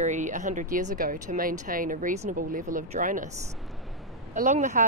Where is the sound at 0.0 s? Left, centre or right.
Right.